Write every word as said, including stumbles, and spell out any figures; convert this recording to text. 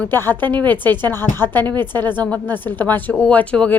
मग त्या हाताने वेचायच्या आणि हाताने वेचायला जमत नसेल तर मग अशी ओवाची वगैरे.